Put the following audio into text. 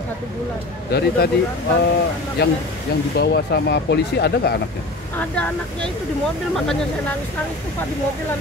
Satu bulan. Dari tadi yang dibawa sama polisi ada nggak anaknya? Ada anaknya itu di mobil, makanya saya nangis-nangis tuh Pak di mobil.